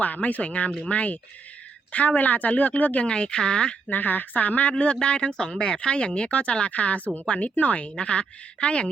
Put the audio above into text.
ว่าไม่สวยงามหรือไม่ ถ้าเวลาจะเลือกเลือกยังไงคะนะคะ สามารถเลือกได้ทั้งสองแบบ ถ้าอย่างนี้ก็จะราคาสูงกว่านิดหน่อยนะคะ ถ้าอย่าง